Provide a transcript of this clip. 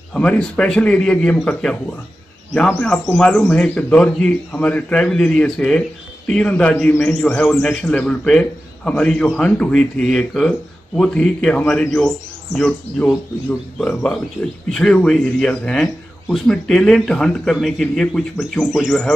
हमारी special area game का क्या हुआ, जहाँ पे आपको मालूम है कि दौरजी हमारे ट्राइबल एरिया से तीरंदाजी में जो है वो नेशनल लेवल पे हमारी जो हंट हुई थी एक, वो थी कि हमारे जो जो जो जो पिछड़े हुए एरियाज हैं उसमें टैलेंट हंट करने के लिए कुछ बच्चों को जो है।